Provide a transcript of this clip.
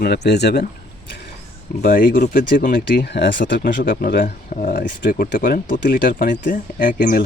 আপনারা পেয়ে যাবেন, বা এই গ্রুপের যে কোনো একটি ছত্রাকনাশক আপনারা স্প্রে করতে পারেন। প্রতি লিটার পানিতে 1 ml।